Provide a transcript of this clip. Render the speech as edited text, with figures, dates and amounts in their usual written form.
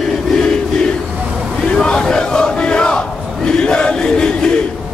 Η Μακεδονία είναι ελληνική.